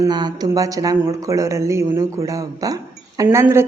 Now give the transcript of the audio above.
ತುಂಬ ಚೆನ್ನಾಗಿ ನೋಡ್ಕೊಳ್ಳೋರಲ್ಲಿ ಇವನು ಕೂಡ ಒಬ್ಬ. ಅಣ್ಣಂದ್ರ.